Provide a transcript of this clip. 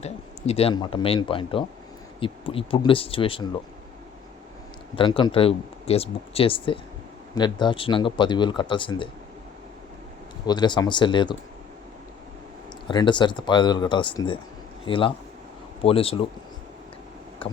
ఇదే అనమాట main point. ఇప్పుడుండే సిచ్యువేషన్లో drunk and drive case book చేస్తే నిర్దాక్షిణ్యంగా 10,000 కట్టాల్సిందే, వదిలే సమస్య లేదు. రెండోసారి 15,000 కట్టాల్సిందే. ఇలా పోలీసులు.